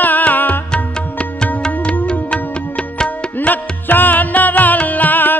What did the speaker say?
نقشہ نرالا۔